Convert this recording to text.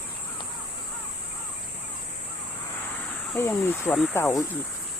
ก็ยังมีสวนเก่าอีก